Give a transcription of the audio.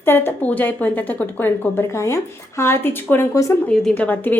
తర్వాత పూజ అయిపోయిన తర్వాత కొట్టుకోవడానికి కొబ్బరికాయ, హారతి ఇచ్చుకోవడం కోసం అయ్యో దీంట్లో వత్తి.